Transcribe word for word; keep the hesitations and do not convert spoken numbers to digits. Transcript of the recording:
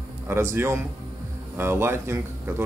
Разъем Lightning, который